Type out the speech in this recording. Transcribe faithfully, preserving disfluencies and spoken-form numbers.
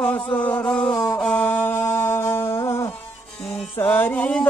ᱥᱚᱨᱚᱜᱼᱟ ᱥᱟᱹᱨᱤ।